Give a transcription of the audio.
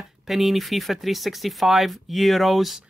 Panini FIFA 365 Euros.